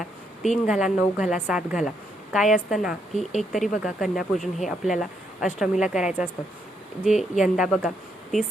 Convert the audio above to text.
3 घाला, 9 घाला, 7 घाला. काय असतं ना की एकतरी बघा कन्यापूजन हे आपल्याला अष्टमीला करायचं असतं. जे यंदा बघा 30.